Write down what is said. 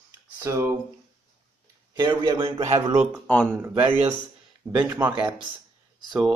So here we are going to have a look on various benchmark apps. So